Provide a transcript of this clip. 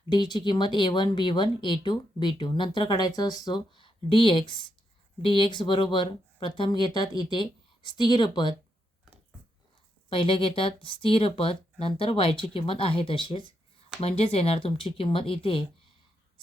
डीची किंमत a1 b1 a2 b2. नंतर काढायचा असतो dx. Dx बरोबर प्रथम घेतात इथे स्थिर पद, पहिले घेतात स्थिर पद, नंतर वायची किंमत आहे तशीच, म्हणजेच येणार तुमची किंमत इथे.